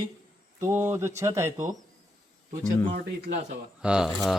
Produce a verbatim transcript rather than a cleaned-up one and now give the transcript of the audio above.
तो जो छत आहे तो तो छत मला वाटतं इथला असावा. हा हा.